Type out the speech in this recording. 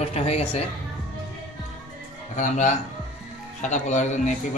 রোস্টটা হয়ে গেছে। এখন আমরা সাদা পোলাওয়ের জন্য।